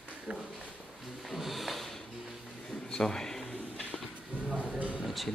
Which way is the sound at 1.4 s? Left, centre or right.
Centre.